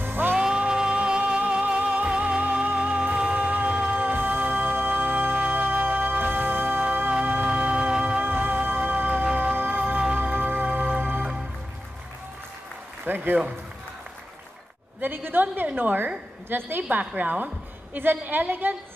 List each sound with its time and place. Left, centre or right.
0.0 s music: right
0.4 s music: centre
4.0 s music: right
8.2 s music: right
13.0 s a man's voice: right
15.0 s a woman's voice: right
17.0 s a woman's voice: right